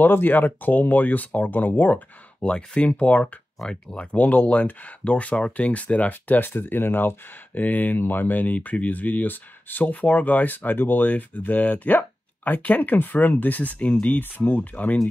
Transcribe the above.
Lot of the other call modules are going to work, like Theme Park, right? Like Wonderland. Those are things that I've tested in and out in my many previous videos. So far, guys, I do believe that, yeah, I can confirm this is indeed smooth. I mean,